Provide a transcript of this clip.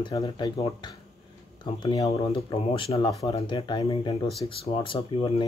ಅಂತ ಹೇಳಿದ್ರೆ ಟೈಗಾಟ್ ಕಂಪನಿಯ ಅವರ ಒಂದು ಪ್ರಮೋಷನಲ್ ಆಫರ್ ಅಂತೆ. Timing 10 to 6. WhatsApp your name.